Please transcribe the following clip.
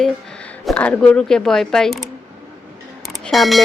আর গরুকে ভয় পাই। সামনে।